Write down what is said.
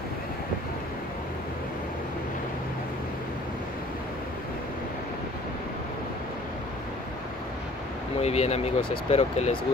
Muy bien, amigos, espero que les guste.